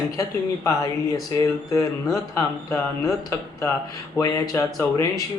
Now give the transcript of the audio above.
संख्या तुम्ही पाहिली असेल तर न थांबता न थकता वयाच्या 84.